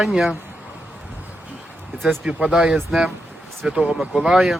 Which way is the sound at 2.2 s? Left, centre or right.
Centre.